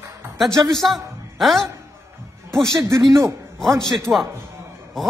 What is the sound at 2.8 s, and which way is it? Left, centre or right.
Speech, right.